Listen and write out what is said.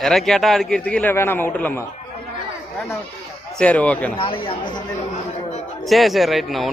யாராவது கேட்டால் அடிக்கிறதுக்கு இல்லை வேணாமா, விட்டுடலாமா? சரி, ஓகேண்ணா. சரி சரி, ரைட்டுண்ணா.